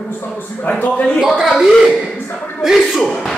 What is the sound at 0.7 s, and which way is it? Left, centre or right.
Speech, left.